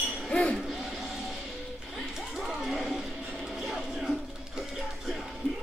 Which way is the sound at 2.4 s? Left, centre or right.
Centre.